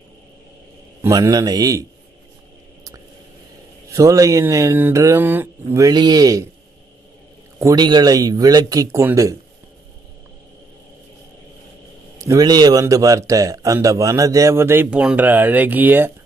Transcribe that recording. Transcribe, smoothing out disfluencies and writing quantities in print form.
மன்னனை சோலையினின்றும் வெளியே கொடிகளை விலக்கிக் கொண்டு வெளியே வந்து பார்த்த அந்த வனதேவதை போன்ற அழகிய